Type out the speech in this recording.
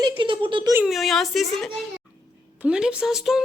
Melek de burada duymuyor ya sesini. Bunların hepsi hasta olmuş.